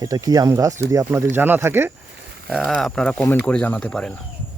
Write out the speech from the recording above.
এটা কি আম গাছ যদি আপনাদের জানা থাকে আপনারা কমেন্ট করে জানাতে পারেন।